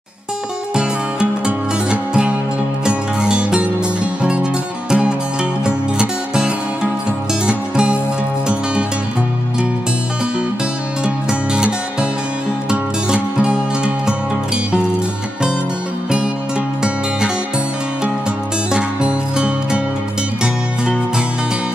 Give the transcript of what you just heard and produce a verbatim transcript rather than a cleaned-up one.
(no speech)